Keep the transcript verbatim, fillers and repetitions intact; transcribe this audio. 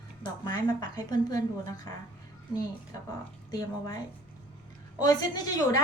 ดอกไม้มาปักให้เพื่อนๆดูนะคะ นี่แล้วก็เตรียมเอาไว้ โอเอซิสนี่จะอยู่ได้